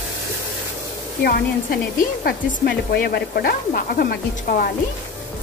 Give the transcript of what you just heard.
ఈ ఆనియన్స్ అనేది పచ్చి స్మెల్ పోయే వరకు కూడా బాగా మగ్గించుకోవాలి.